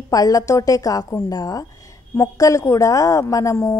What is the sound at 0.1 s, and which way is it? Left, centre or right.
A woman's voice, left.